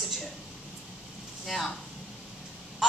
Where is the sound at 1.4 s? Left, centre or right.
Centre.